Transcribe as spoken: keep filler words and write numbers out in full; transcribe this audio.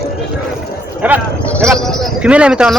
Female आहे मित्रांनो.